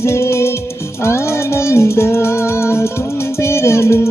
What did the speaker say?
ಆನಂದ ತುಂಬಿರಲು.